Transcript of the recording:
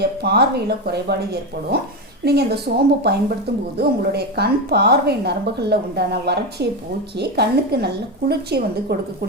பார்வையில் குறைபாடு ஏற்படும். நீங்கள் இந்த சோம்பு பயன்படுத்தும் போது உங்களுடைய கண் பார்வை நரம்புகளில் உண்டான வறட்சியை போக்கி கண்ணுக்கு நல்ல குளிர்ச்சியை வந்து கொடுக்கக்கூடிய.